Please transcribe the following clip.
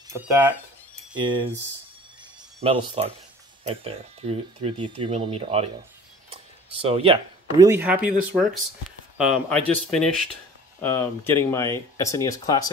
But that is Metal Slug right there through the 3mm audio. So yeah, really happy this works. I just finished getting my SNES Classic.